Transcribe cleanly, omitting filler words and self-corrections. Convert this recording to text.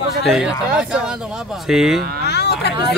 Sí. Sí.